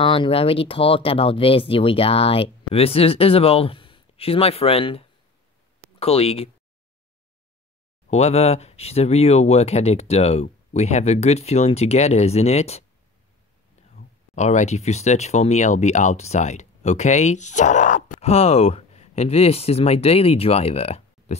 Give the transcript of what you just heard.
On, we already talked about this, Dewey guy. This is Isabelle. She's my friend. Colleague. However, she's a real work addict though. We have a good feeling together, isn't it? Alright, if you search for me, I'll be outside. Okay? Shut up! Oh, and this is my daily driver. The